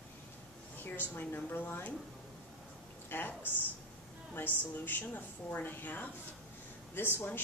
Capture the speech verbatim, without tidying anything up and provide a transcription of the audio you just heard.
Here's my number line, X, my solution of four and a half. This one